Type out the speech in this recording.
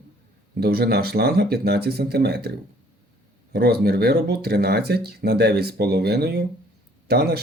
Довжина шланга 15 см. Розмір виробу 13 на 9,5 та на